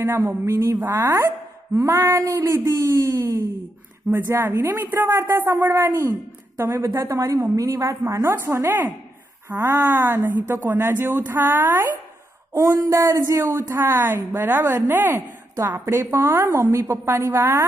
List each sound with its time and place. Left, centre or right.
0.0 s a woman's voice: right
9.8 s a man's voice: right
12.5 s a man's voice: right